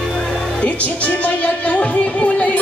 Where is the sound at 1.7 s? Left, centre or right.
Left.